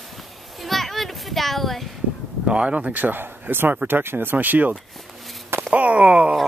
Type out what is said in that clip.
You might want to put that away. No, I don't think so. It's my protection. It's my shield. Oh!